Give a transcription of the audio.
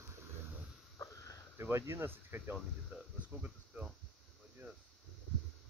Подремать. Ты в 11 хотел медитацию? Во сколько ты сказал? В 11?